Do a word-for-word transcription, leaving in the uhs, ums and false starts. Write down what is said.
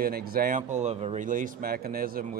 An example of a release mechanism.